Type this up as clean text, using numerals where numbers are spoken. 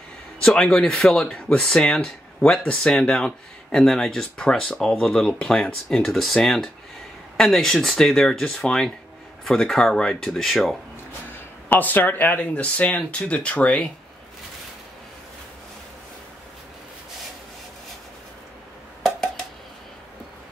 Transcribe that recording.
So I'm going to fill it with sand, wet the sand down, and then I just press all the little plants into the sand, and they should stay there just fine for the car ride to the show. I'll start adding the sand to the tray.